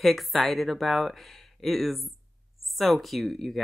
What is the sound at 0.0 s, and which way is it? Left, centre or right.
Speech, centre.